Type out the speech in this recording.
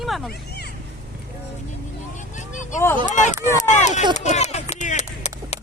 Снимай, малыш. О, молодец!